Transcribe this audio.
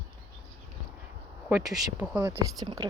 Хочу ще похвалитись цим.